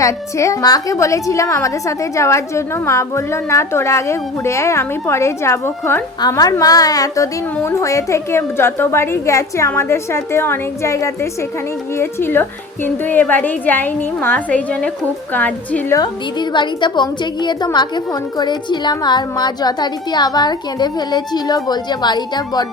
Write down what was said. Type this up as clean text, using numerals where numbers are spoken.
যাচ্ছে। মাকে বলেছিলাম আমাদের সাথে যাওয়ার জন্য, মা বলল না তোরা আগে ঘুরে আয়, আমি পরে যাবো খন। আমার মা এতদিন মুন হয়ে থেকে যতবারই গেছে আমাদের সাথে অনেক জায়গাতে সেখানে গিয়েছিল, কিন্তু এবারেই যায়নি। মা সেই জন্য খুব কাঁদছিল। দিদির বাড়িতে পৌঁছে গিয়ে তো মাকে ফোন করেছিলাম, আর মা যথারীতি আবার কেঁদে ফেলেছিল, বলছে বাড়িটা বড্ড।